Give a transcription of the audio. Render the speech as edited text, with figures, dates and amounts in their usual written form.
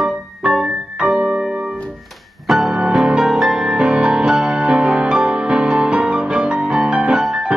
(no speech)